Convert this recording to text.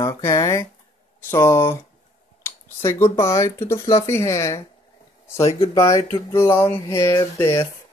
Okay? So, say goodbye to the fluffy hair. Say goodbye to the long hair of death.